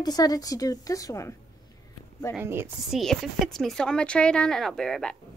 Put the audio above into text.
I decided to do this one, but I need to see if it fits me, so I'm gonna try it on and I'll be right back.